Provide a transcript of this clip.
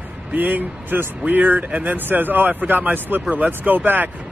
Being just weird, and then says, oh, I forgot my slipper, let's go back.